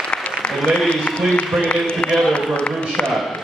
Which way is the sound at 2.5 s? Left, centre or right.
Left.